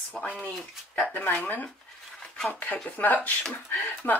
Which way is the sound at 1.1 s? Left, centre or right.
Left.